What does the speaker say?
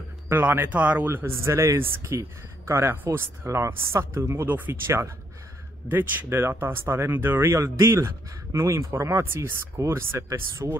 Planetarul Zelensky, care a fost lansat în mod oficial. Deci, de data asta avem the real deal, nu informații scurse pe sur.